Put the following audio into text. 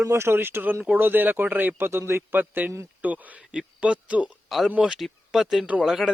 Almost ಅವ್ರು ಇಷ್ಟು run ಕೊಡೋದೇ ಇಲ್ಲ. ಕೊಟ್ರೆ 21, 28, 20, ಆಲ್ಮೋಸ್ಟ್ 28 ಒಳಗಡೆ.